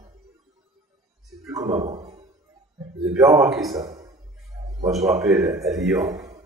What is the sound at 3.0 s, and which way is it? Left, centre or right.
Speech, centre.